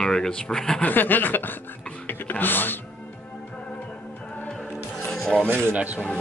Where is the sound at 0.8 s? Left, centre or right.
Left.